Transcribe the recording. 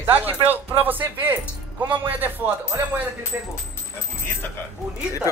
Dá aqui pra você ver como a moeda é foda. Olha a moeda que ele pegou. É bonita, cara. Bonita?